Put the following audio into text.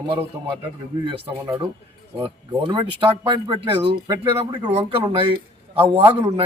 ఎంఆర్ఓతో మాట్లాడి review చేస్తామన్నాడు. Government stock point పెట్టలేదు. పెట్టలేనప్పుడు ఇక్కడ వంకలు ఉన్నాయి, ఆ వాగులు ఉన్నాయి.